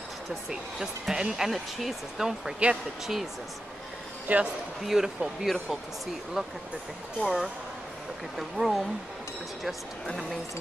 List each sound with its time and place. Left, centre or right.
0.5 s speech: centre
4.3 s a man's voice: right
4.8 s speech: centre